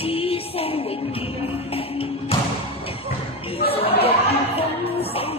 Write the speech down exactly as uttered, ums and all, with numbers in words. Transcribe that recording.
此生永遠。